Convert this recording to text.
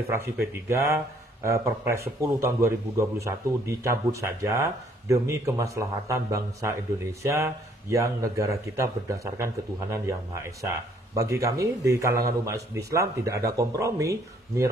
Fraksi P3, Perpres 10 tahun 2021 dicabut saja demi kemaslahatan bangsa Indonesia yang negara kita berdasarkan ketuhanan Yang Maha Esa. Bagi kami di kalangan umat Islam tidak ada kompromi.